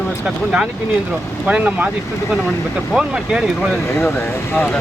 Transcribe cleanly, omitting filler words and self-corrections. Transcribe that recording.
ಕರ್ಕೊಂಡು ನಾನಿದ್ದೀನಿ ಅಂದರು. ಕೊನೆಗೆ ನಮ್ಮ ಮಾತು ಇಷ್ಟಕ್ಕೂ ನಮ್ಮ ಬೇಕಾದ್ರೆ ಫೋನ್ ಮಾಡಿ ಕೇಳಿ.